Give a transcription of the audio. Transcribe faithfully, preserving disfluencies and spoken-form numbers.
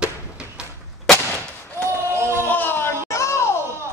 Oh, no!